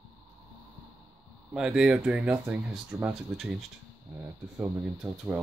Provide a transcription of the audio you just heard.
My day of doing nothing has dramatically changed to filming until 12.